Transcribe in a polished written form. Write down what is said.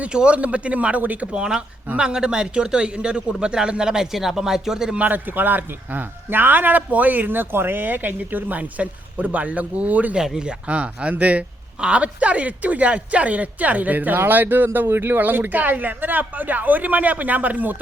ചോറ് നിമ്പത്തിന് മട കുടിക്ക് പോണം. ഉമ്മ അങ്ങോട്ട് മരിച്ചോടത്ത് പോയി. എന്റെ ഒരു കുടുംബത്തിലാൾ ഇന്നലെ മരിച്ചിരുന്നു. അപ്പൊ മരിച്ചോടത്ത് ഉമ്മ എത്തിക്കോളാറിഞ്ഞു. ഞാനവിടെ പോയിരുന്ന് കുറേ കഴിഞ്ഞിട്ട് ഒരു മനുഷ്യൻ ഒരു വെള്ളം കൂടി തരുന്നില്ല. അതെന്തേ? അവച്ചറിയില്ല, ഇച്ചറിയില്ല, ഇച്ചറിയില്ല. പെരുന്നാളായിട്ട് എന്താ വീട്ടിൽ വെള്ളം കുടിക്കാൻ? ഇക്കറിയില്ല. എന്നിട്ട് ഒരു മണിയായപ്പോ ഞാൻ പറഞ്ഞു.